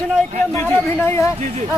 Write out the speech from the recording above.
नहीं किए, मारे भी नहीं है।